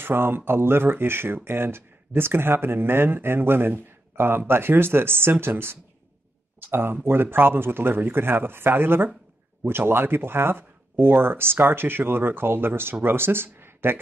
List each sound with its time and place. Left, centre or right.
0.0 s speech: right